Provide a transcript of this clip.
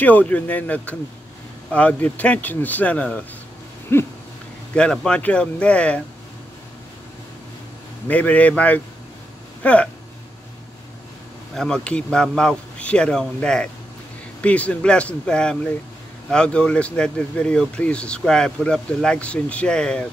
Children in the detention centers. Got a bunch of them there. Maybe they might, huh. I'm going to keep my mouth shut on that. Peace and blessing, family. Although listen to this video, please subscribe, put up the likes and shares.